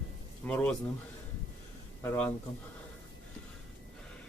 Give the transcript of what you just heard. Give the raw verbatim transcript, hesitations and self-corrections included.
Морозним ранком.